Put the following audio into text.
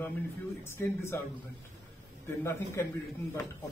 I mean, if you extend this argument, then nothing can be written but.